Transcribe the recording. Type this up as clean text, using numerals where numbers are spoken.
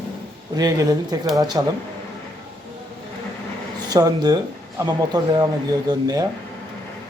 Buraya gelelim, tekrar açalım. Söndü ama motor devam ediyor dönmeye.